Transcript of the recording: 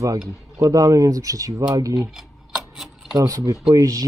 Wkładamy między przeciwwagi. Tam sobie pojeździmy.